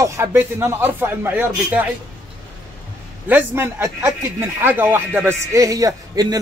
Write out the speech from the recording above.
لو حبيت ان أنا ارفع المعيار بتاعي لازما اتاكد من حاجة واحدة بس، إيه هي؟ ان.